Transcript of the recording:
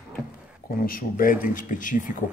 Con un subheading specifico.